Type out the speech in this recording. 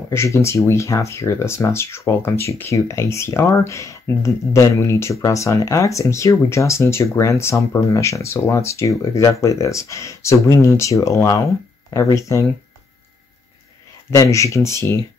As you can see, we have here this message, welcome to QubeACR. Then we need to press on X, and here we just need to grant some permission. So let's do exactly this. So we need to allow everything. Then as you can see,